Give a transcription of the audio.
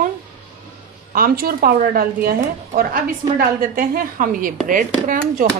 आमचूर powder डाल दिया है। और अब इसमें डाल देते हैं हम ये ब्रेड क्रम्ब जो।